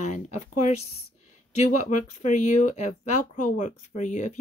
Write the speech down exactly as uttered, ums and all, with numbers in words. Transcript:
And of course, do what works for you. If Velcro works for you, if